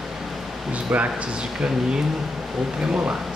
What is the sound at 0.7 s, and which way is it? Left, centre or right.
Speech, right.